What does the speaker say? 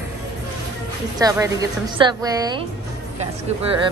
We stopped by to get some Subway. Got a scooper.